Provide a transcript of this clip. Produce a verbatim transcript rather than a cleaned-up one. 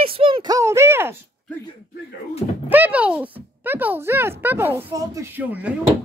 This one called here? Pig, Pigos? Pebbles. Pebbles, yes, Pebbles. I thought the show nail.